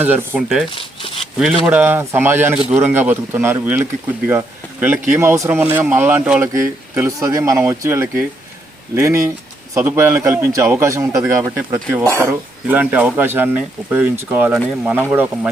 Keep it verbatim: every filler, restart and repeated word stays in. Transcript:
జరుపుకుంటే వీళ్ళు కూడా సమాజానికి దూరంగా బతుకుతున్నారు. వీళ్ళకి కొద్దిగా వీళ్ళకి ఏం అవసరం ఉన్నాయో మనలాంటి వాళ్ళకి తెలుస్తుంది. మనం వచ్చి వీళ్ళకి లేని సదుపాయాలను కల్పించే అవకాశం ఉంటుంది. కాబట్టి ప్రతి ఒక్కరూ ఇలాంటి అవకాశాన్ని ఉపయోగించుకోవాలని మనం కూడా ఒక మంచి.